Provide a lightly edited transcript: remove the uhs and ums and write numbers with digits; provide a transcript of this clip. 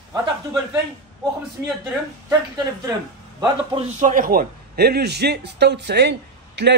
غتاخذوا ب 2500 درهم حتى 3000 درهم بهذا ال processeur اخوان، Helio G96.